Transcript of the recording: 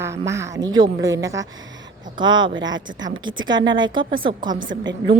มหานิยมเลยนะคะ แล้วก็เวลาจะทำกิจการอะไรก็ประสบความสำเร็จรุ่ง